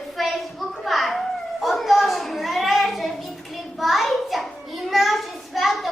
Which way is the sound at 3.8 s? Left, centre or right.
Centre.